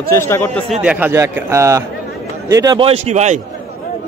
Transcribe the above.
চেষ্টা করতেছি, দেখা যাক। এটা বয়স কি ভাই?